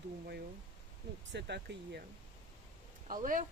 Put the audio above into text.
Думаю, ну, це так і є. Але